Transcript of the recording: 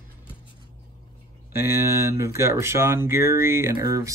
And we've got Rashan Gary and Irv